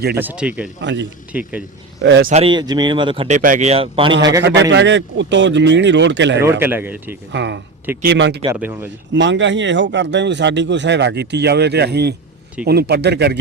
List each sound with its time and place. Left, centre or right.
0.2 s speech: centre
0.8 s speech: right
1.3 s speech: centre
2.0 s speech: right
2.3 s speech: right
4.7 s speech: right
6.4 s speech: centre
7.3 s speech: right
8.5 s speech: centre
9.1 s speech: right